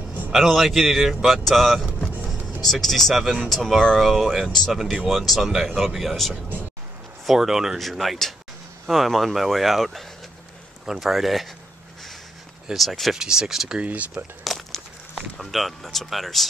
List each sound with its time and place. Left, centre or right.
0.3 s speech: centre
12.7 s speech: centre
13.1 s speech: centre
13.8 s speech: right
14.4 s crumpling: centre
15.3 s speech: centre